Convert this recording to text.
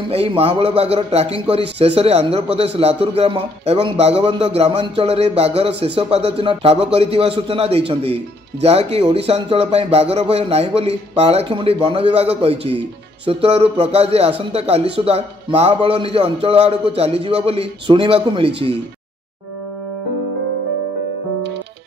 ଏହି ମହାବଳ ବାଘର ଟ୍ରାକିଂ କରି ଶେଷରେ ଆନ୍ଧ୍ରପ୍ରଦେଶ ଲାତୁର ଗ୍ରାମ ଏବଂ ବାଘବନ୍ଧ ଗ୍ରାମାଞ୍ଚଳରେ ବାଘର ଶେଷ ପାଦଚିହ୍ନ ଠାବ କରିଥିବା ସୂଚନା ଦେଇଛନ୍ତି, ଯାହାକି ଓଡ଼ିଶା ଅଞ୍ଚଳ ପାଇଁ ବାଘର ଭୟ ନାହିଁ ବୋଲି ପାରଳାଖେମୁଣ୍ଡି ବନ ବିଭାଗ କହିଛି। ସୂତ୍ରରୁ ପ୍ରକାଶ ଯେ ଆସନ୍ତାକାଲି ସୁଦ୍ଧା ମହାବଳ ନିଜ ଅଞ୍ଚଳ ଆଡ଼କୁ ଚାଲିଯିବ ବୋଲି ଶୁଣିବାକୁ ମିଳିଛି।